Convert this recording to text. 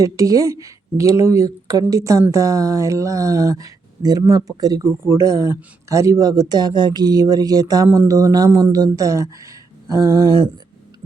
ಶೆಟ್ಟಿಗೆ ಗೆಲುವು ಖಂಡಿತ ಅಂತ ಎಲ್ಲ ನಿರ್ಮಾಪಕರಿಗೂ ಕೂಡ ಅರಿವಾಗುತ್ತೆ. ಹಾಗಾಗಿ ಇವರಿಗೆ ತಾ ಮುಂದು ನಾ ಮುಂದು ಅಂತ.